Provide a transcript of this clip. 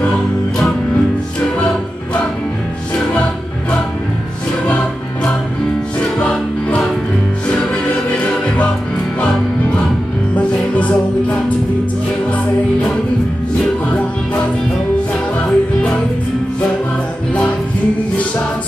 My name is only Captain Peter Can I say, baby? Look around, there's a whole lot of pretty ladies, but none like you, you shine.